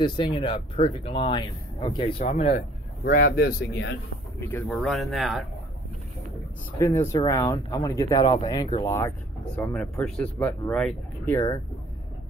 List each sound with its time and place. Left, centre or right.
0.0 s speech: centre
2.1 s speech: left
4.5 s speech: centre
6.8 s speech: centre